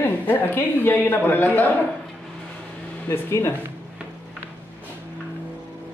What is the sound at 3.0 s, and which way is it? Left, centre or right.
Speech, left.